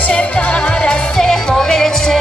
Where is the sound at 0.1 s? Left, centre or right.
Left.